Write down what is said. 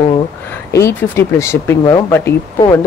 850 plus shipping வரும். But இப்போ வந்து